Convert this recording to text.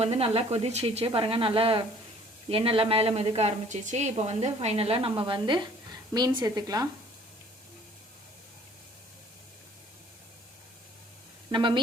வந்து நல்லா கொதிச்சிச்சு பாருங்கள், நல்லா எண்ணெய்லாம் மேலே மிதக்க ஆரம்பிச்சிச்சு. இப்போ வந்து ஃபைனலாக நம்ம வந்து மீன் சேர்த்துக்கலாம். நம்ம மீன்.